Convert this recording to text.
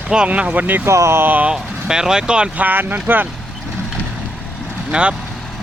คล่องนะวันนี้ก็800ก้อนผ่านเพื่อนๆนะครับ